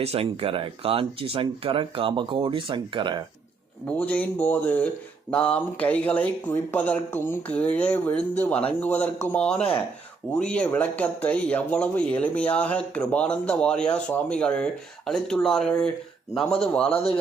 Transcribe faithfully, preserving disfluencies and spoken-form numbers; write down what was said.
சங்கர காஞ்சி சங்கர காமகோடி சங்கர. பூஜையின் போது நாம் கைகளை குவிப்பதற்கும் கீழே விழுந்து வணங்குவதற்குமான உரிய விளக்கத்தை எவ்வளவு எளிமையாக கிருபானந்த வாரியார் சுவாமிகள் அளித்துள்ளார்கள். நமது வலது.